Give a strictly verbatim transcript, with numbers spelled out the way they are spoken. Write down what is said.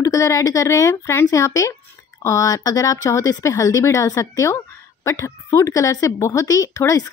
Colour add कर रहे हैं फ्रेंड्स यहाँ पे, और अगर आप चाहो तो इस पर हल्दी भी डाल सकते हो, but food colour से बहुत ही थोड़ा इसका।